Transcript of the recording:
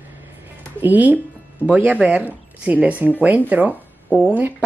Y voy a ver si les encuentro un espacio.